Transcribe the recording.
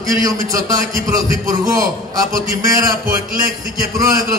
Κύριο Μητσοτάκη πρωθυπουργό από τη μέρα που εκλέχθηκε πρόεδρος.